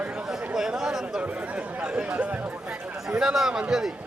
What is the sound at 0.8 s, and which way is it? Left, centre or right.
Speech, centre.